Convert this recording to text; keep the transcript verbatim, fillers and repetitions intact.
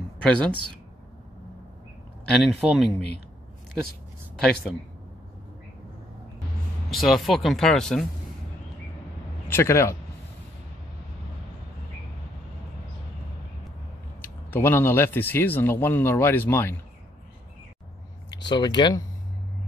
Presents and informing me. Let's taste them. So for comparison, check it out. The one on the left is his and the one on the right is mine. So again,